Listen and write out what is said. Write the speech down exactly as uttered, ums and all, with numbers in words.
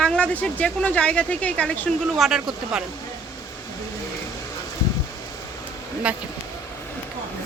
বাংলাদেশের যে কোনো জায়গা থেকে এই কালেকশনগুলো অর্ডার করতে পারেন। দেখেন।